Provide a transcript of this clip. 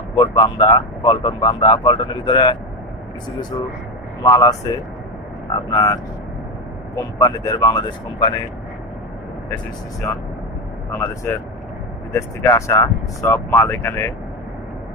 Board বান্দা, পল্টন বান্দা। পল্টনের ভিতরে কিছু কিছু মাল আছে আপনার কোম্পানিদের, বাংলাদেশ কোম্পানি অ্যাসোসিয়েশন, বাংলাদেশের বিদেশ থেকে আসা সব মাল এখানে।